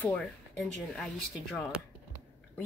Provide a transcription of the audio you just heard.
4 engine I used to draw.